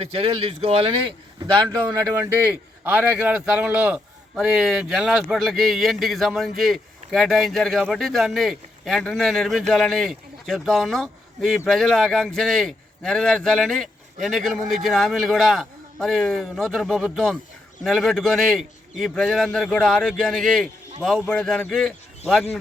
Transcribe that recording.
చర్యలు తీసుకోవాలని, దాంట్లో ఉన్నటువంటి 6 ఎకరాల స్థలంలో మరి జనరల్ హాస్పిటల్కి ఈఎన్టీకి సంబంధించి కేటాయించారు కాబట్టి దాన్ని వెంటనే నిర్మించాలని చెప్తా ఉన్నాం. ఈ ప్రజల ఆకాంక్షని నెరవేర్చాలని ఎన్నికల ముందు ఇచ్చిన హామీలు కూడా మరి నూతన ప్రభుత్వం నిలబెట్టుకొని ఈ ప్రజలందరికీ కూడా ఆరోగ్యానికి బాగుపడేదానికి వాకింగ్.